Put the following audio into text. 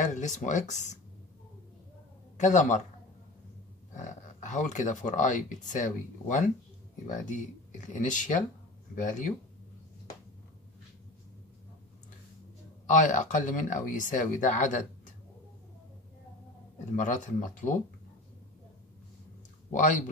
اللي اسمه x كذا مرة. هقول كده for i بتساوي 1، يبقى دي ال initial value، i أقل من أو يساوي ده عدد المرات المطلوب، و i.